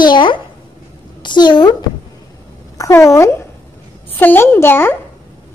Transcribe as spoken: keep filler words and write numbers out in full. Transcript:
Square, cube, cone, cylinder.